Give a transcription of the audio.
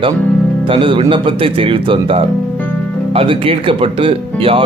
தனது விண்ணப்பத்தை தெரிவித்து வந்தார். அது கேட்கப்பட்டு.